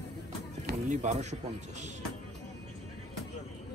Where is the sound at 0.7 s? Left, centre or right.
Right.